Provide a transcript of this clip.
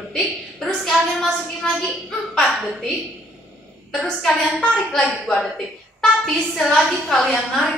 Detik, terus kalian masukin lagi 4 detik, terus kalian tarik lagi 2 detik. Tapi selagi kalian narik